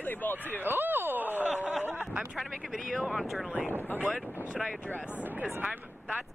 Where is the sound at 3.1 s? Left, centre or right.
Centre.